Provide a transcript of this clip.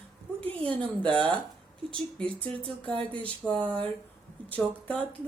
Bugün yanımda küçük bir tırtıl kardeş var. Çok tatlı.